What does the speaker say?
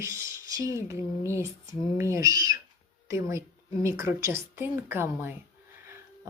Щільність між тими мікрочастинками.